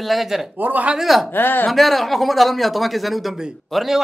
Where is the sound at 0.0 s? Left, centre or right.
Centre.